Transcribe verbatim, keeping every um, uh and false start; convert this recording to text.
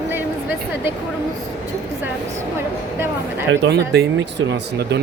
Vesaire dekorumuz çok güzelmiş. Umarım devam eder. Evet, ona değinmek istiyorum aslında.